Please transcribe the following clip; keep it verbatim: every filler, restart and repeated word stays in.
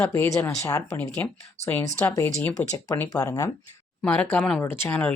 பேஜை நான் ஷேர் பண்ணியிருக்கேன். ஸோ இன்ஸ்டா பேஜையும் போய் செக் பண்ணி பாருங்கள். மறக்காமல் நம்மளோட சேனல்.